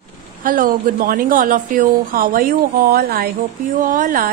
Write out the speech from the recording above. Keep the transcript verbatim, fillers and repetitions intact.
Hello, good morning all of you. How are you all? I hope you all are.